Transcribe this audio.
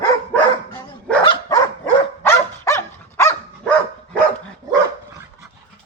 (no speech)